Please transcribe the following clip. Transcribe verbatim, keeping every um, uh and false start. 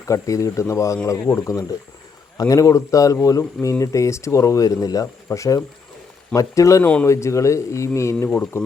Cut ചെയ്ത് കിട്ടുന്ന ഭാഗങ്ങളൊക്കെ കൊടുക്കുന്നുണ്ട്. അങ്ങനെ കൊടുത്താൽ പോലും മീനിന് ടേസ്റ്റ് കുറവ് വരുന്നില്ല. പക്ഷേ മറ്റുള്ള നോൺ വെജുകൾ ഈ മീനിന് കൊടുക്കുന്ന.